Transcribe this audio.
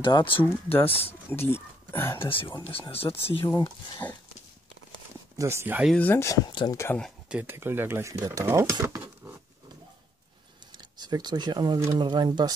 Dazu, dass die, das hier unten ist eine Ersatzsicherung, dass die heil sind. Dann kann der Deckel da gleich wieder drauf. Das Werkzeug hier einmal wieder mit reinbasteln.